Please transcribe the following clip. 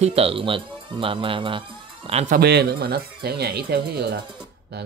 Thứ tự mà alphabet nữa, mà nó sẽ nhảy theo ví dụ là.